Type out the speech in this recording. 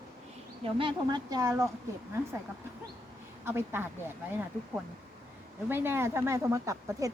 เดี๋ยวแม่โทมัสจะเลาะเก็บนะใส่กระเป๋า เอาไปตากแดดไว้นะทุกคน เดี๋ยวไม่แน่ถ้าแม่โทมัสกลับประเทศ